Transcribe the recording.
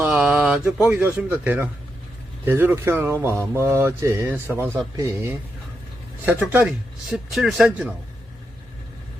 아주 보기 좋습니다. 대주로 키워놓으면 멋진 서반사피 세 촉짜리 17cm 나오고.